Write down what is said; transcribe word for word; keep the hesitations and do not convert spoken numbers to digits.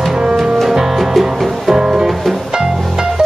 (no speech)